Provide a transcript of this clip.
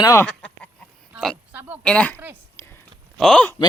Ano? Sabog. Ina. Oh, may